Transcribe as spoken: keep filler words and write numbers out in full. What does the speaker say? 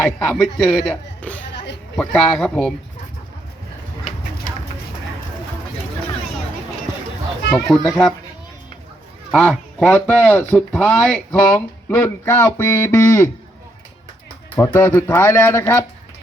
หาไม่เจอเนี่ย ปากกาครับผม ขอบคุณนะครับ อ่ะ quarter สุดท้ายของรุ่น เก้า ปี B quarter สุดท้ายแล้วนะครับ